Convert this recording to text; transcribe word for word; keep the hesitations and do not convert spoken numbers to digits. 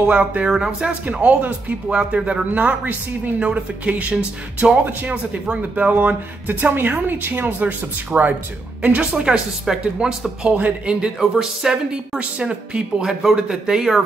Out there, and I was asking all those people out there that are not receiving notifications to all the channels that they've rung the bell on to tell me how many channels they're subscribed to. And just like I suspected, once the poll had ended, over seventy percent of people had voted that they are